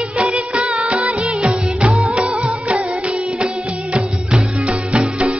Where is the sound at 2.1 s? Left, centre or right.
Right.